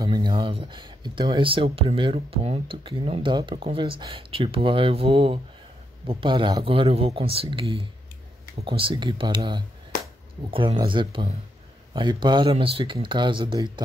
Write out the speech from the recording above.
Caminhava. Então esse é o primeiro ponto que não dá para conversar. Tipo, ah, eu vou parar, agora eu vou conseguir parar o clonazepam. Aí para, mas fica em casa deitado.